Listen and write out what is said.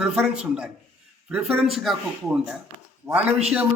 Preference ఉండాలి. Preference కాకోకుండా వాళ్ళ విషయంలో.